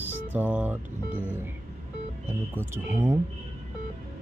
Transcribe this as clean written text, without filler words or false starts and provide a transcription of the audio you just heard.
Stored in the, let me go to home.